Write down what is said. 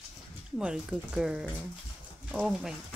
What a good girl. Oh my.